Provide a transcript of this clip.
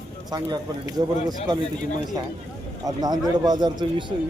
चांगल्या क्वालिटी, जबरदस्त क्वालिटीची म्हैस आहे. आज नांदेड बाजारचं.